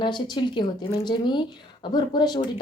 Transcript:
असे छिलके होते. म्हणजे मी भरपूर अशी उडीद.